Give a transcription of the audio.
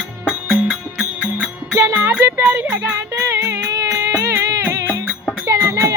என் ஆதி பெரிய காண்டி. என் அன்னை.